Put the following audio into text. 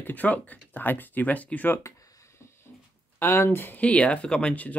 Truck, the Hypercity Rescue Truck. And here, I forgot to mention,